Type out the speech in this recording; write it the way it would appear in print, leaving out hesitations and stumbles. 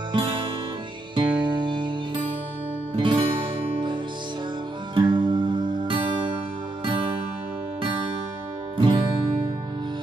Bersama.